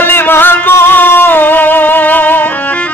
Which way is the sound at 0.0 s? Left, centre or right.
Left.